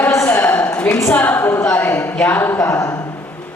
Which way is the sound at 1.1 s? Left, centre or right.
Left.